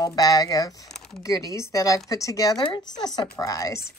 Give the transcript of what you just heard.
Bag of goodies that I've put together. It's a surprise.